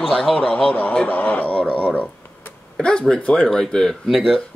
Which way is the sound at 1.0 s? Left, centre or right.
Left.